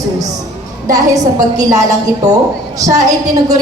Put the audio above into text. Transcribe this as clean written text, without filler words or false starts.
Jesus. Dahil sa pagkilalang ito, siya ay tinaguriang